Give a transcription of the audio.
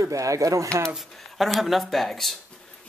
Bag. I don't have enough bags.